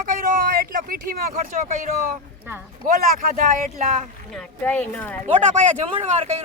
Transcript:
કર્યો એટલો પીઠીમાં ખર્ચો કર્યો, ગોલા ખાધા એટલા, મોટા પાયે જમણવાર કર્યો.